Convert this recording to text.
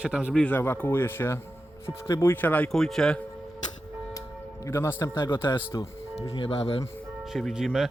Się tam zbliża, ewakuuje się. Subskrybujcie, lajkujcie. I do następnego testu. Już niebawem się widzimy.